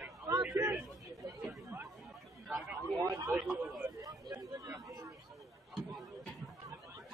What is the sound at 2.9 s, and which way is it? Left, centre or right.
Speech, right.